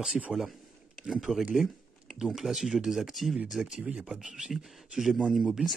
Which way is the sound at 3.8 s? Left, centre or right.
Right.